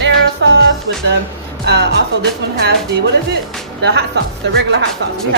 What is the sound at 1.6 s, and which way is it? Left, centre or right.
Speech, right.